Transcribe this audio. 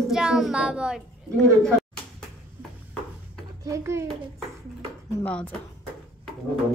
점 마법. 개구리 같이. 맞아.